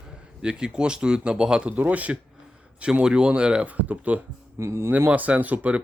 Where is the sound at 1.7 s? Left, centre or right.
Right.